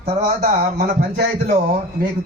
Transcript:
తర్వాత మన పంచాయతీలో మీకు.